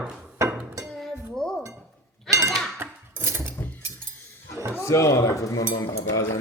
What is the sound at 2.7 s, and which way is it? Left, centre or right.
Cutlery, right.